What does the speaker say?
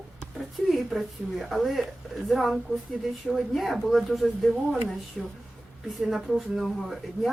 Працює і працює, але зранку слідуючого дня я була дуже здивована, що після напруженого дня.